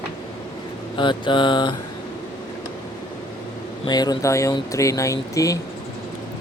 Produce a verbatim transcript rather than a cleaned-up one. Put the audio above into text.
At uh, mayroon tayong three ninety.